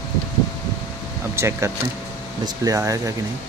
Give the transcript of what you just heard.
अब चेक करते हैं डिस्प्ले आएगा कि नहीं।